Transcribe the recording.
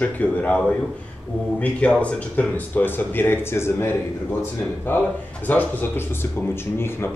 Čak i overavaju u Miki Alasa 14, to je sad Direkcija za mere i dragocene metale. Zašto? Zato što se pomoću njih